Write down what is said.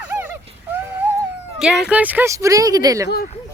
Gel koş koş buraya gidelim.